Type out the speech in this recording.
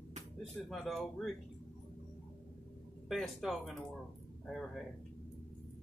This is my dog, Ricky. Best dog in the world I ever had.